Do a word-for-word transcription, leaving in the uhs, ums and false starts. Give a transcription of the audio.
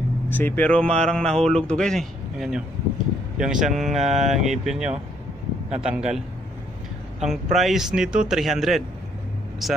Si pero marang nahulog to guys eh. Ayan nyo. Yung isang uh, ngipin nyo natanggal. Ang price nito three hundred. Sa